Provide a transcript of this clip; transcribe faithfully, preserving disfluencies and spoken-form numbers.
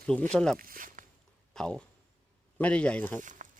หลุมสำหรับ เผา ไม่ได้ใหญ่นะครับ